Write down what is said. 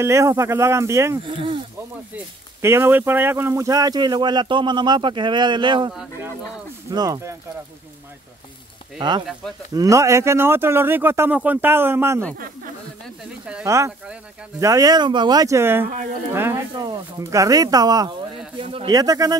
Lejos para que lo hagan bien. ¿Cómo así? Que yo me voy para allá con los muchachos y le voy a la toma nomás para que se vea de lejos. No. ¿Ah? No, es que nosotros los ricos estamos contados, hermano. ¿Ah? Ya vieron, baguache, ve. ¿Eh? Carrita, va. Y este que no.